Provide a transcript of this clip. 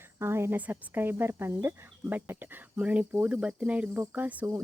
ಎನ್ನ ಸಬ್ಸ್ಕ್ರೈಬರ್ ಪಂದ್. ಬಟ್ ಮುರಣಿ ಪೋದು ಬತ್ತಿನ ಬೊಕ್ಕ. ಸೊ.